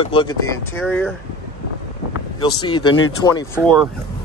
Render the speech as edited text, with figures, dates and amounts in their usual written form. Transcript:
Look at the interior. You'll see the new 24